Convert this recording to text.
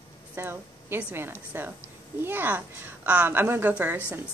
So, here's Savannah. So, yeah. I'm going to go first since